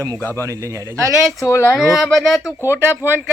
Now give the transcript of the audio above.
મુગાબાની લઈને હેડે છે. અરે સોલાને આ બધા તું ખોટા ફોન.